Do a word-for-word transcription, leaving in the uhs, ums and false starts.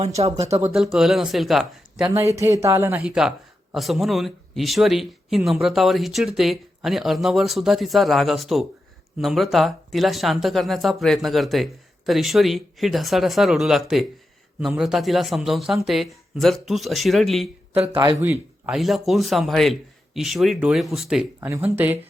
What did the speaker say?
अपघाताबद्दल कळलं नसेल का? त्यांना येथे येता आलं नाही का? असं म्हणून ईश्वरी ही नम्रतावरही चिडते आणि अर्णववर सुद्धा तिचा राग असतो. नम्रता तिला शांत करण्याचा प्रयत्न करते, तर ईश्वरी ही ढसाढसा रडू लागते. नम्रता तिला समजावून सांगते, जर तूच अशी रडली तर काय होईल, आईला कोण सांभाळेल? ईश्वरी डोळे पुसते आणि म्हणते.